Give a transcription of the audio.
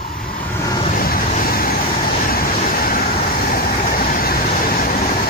(no speech)